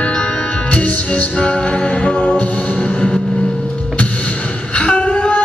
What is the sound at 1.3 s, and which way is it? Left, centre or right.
Music, left.